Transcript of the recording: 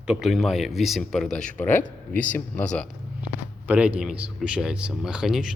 Тобто він має 8 передач вперед, 8 назад. Передній міст включається механічно.